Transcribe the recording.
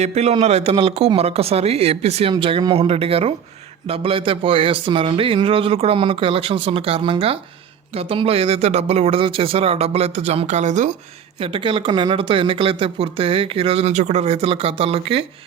ఏపీలో ఉన్న రైతన్నలకు మరొకసారి ఏపీ సీఎం జగన్మోహన్ రెడ్డి గారు డబ్బులు అయితే వేస్తున్నారండి. ఇన్ని రోజులు కూడా మనకు ఎలక్షన్స్ ఉన్న కారణంగా గతంలో ఏదైతే డబ్బులు విడుదల చేశారో ఆ డబ్బులు అయితే జమ కాలేదు. ఎట్టకేలకు నిన్నటితో ఎన్నికలైతే పూర్తయ్యాయి. ఈ రోజు నుంచి కూడా రైతుల ఖాతాల్లోకి